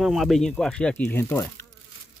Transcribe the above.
Uma abelhinha que eu achei aqui, gente, olha.